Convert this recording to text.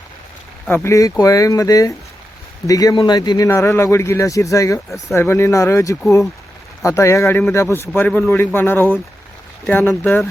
आपली कोयाळीमध्ये दिघे म्हणून आहे, तिने नारळ लागवड केली. अशीर साहेबांनी नारळ, चिकू. आता ह्या गाडीमध्ये आपण सुपारी पण लोडिंग पाहणार आहोत. त्यानंतर.